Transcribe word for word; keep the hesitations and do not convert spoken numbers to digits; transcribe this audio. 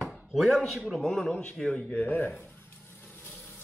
보양식으로 먹는 음식이에요, 이게.